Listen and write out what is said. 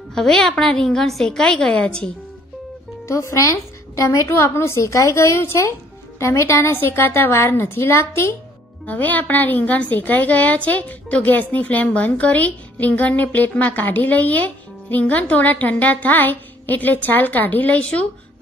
હવે આપણા રીંગણ શેકાઈ ગયા છે. તો ફ્રેન્ડ્સ, ટમેટું આપણું શેકાઈ ગયું છે. ટમેટાને શેકાતા વાર નથી લાગતી. હવે આપણા રીંગણ શેકાઈ ગયા છે, તો ગેસની ફ્લેમ બંધ કરી રીંગણને પ્લેટમાં કાઢી લઈએ. રીંગણ થોડા ઠંડા થાય એટલે છાલ કાઢી લઈશું.